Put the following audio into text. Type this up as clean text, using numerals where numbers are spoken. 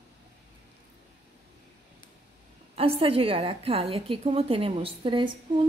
Hasta llegar acá. Y aquí como tenemos 3 puntos.